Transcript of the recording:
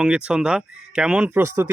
সঙ্গীত সন্ধ্যা, কেমন প্রস্তুতি?